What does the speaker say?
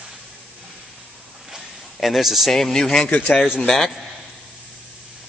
And there's the same new Hankook tires in back.